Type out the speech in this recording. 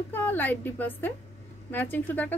হালকা light deep আছে, matching সুতার কাজ।